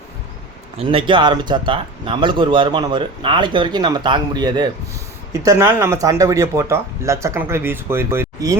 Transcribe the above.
இன்றைக்கும் ஆரம்பித்தா தான் நம்மளுக்கு ஒரு வருமானம் வரும். நாளைக்கு வரைக்கும் நம்ம தாங்க முடியாது. இத்தனை நாள் நம்ம சண்டை வீடியோ போட்டோம், லட்சக்கணக்கில் வியூஸ் போயிருக்கு.